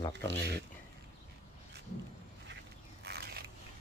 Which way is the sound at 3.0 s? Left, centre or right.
Right.